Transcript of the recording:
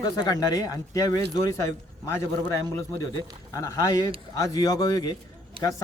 कसं काढणार आहे? आणि त्यावेळेस जोरे साहेब माझ्याबरोबर ॲम्ब्युलन्समध्ये होते आणि हा एक आज योगायोग आहे का.